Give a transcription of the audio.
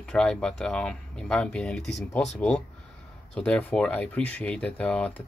Try, but in my opinion it is impossible. So therefore I appreciate that.